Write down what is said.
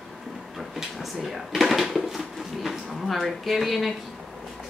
Porque está sellado. Bien, vamos a ver qué viene aquí.